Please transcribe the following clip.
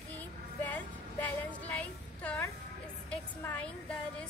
Keep well balanced life. Third is examining the risk.